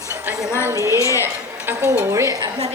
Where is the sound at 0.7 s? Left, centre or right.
Right.